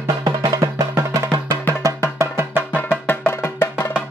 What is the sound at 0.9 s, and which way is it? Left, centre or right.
Music, right.